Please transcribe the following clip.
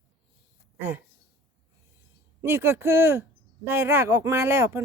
อ่ะ นี่ก็คือได้รากออกมาแล้ว